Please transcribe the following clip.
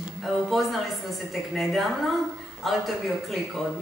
Upoznali smo se tek nedavno, ali to je bio klik odmah.